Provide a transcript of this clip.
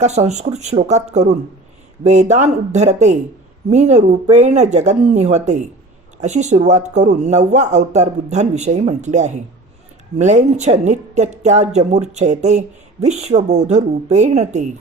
संस्कृत श्लोकात करून वेदान उद्धरते मीन रूपेण जगन्निहते अशी सुरुवात करून नववा अवतार बुद्धांविषयी म्हटले आहे. म्लेंछ नित्यत्याजमूर्छयते विश्वबोधरूपेण ते.